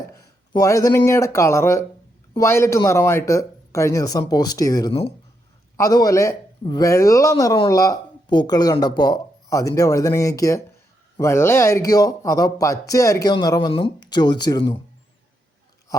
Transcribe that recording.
വഴുതനങ്ങയുടെ colour violet നിറമായിട്ട് കഴിഞ്ഞ ദിവസം post ചെയ്തിരുന്നു. അതുപോലെ വെള്ള നിറമുള്ള പൂക്കൾ കണ്ടപ്പോൾ അതിന്റെ വഴുതനങ്ങയ്ക്ക് വെള്ളയായിരിക്കുമോ അതോ പച്ചയായിരിക്കുമോ നിറമെന്നും ചോദിച്ചിരുന്നു.